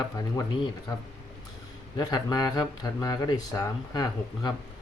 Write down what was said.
ภายในงวดนี้นะครับ แล้วถัดมาครับ ถัดมาก็ได้ 3 5 6 นะครับ